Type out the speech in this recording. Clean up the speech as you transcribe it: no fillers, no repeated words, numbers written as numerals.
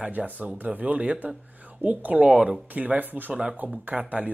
Radiação ultravioleta. O cloro, que ele vai funcionar como catalisador.